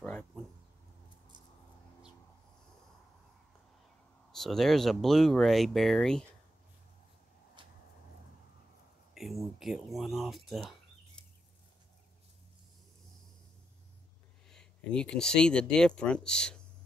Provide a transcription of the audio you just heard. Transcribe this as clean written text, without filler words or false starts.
Ripe one. So there's a Bluray berry. And we'll get one off the... And you can see the difference.